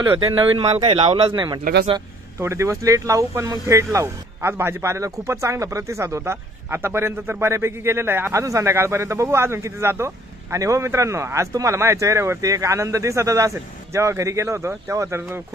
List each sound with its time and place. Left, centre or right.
0.4 s speech: right
1.3 s speech: right
2.4 s speech: right